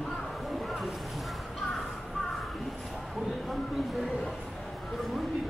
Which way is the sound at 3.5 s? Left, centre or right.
Centre.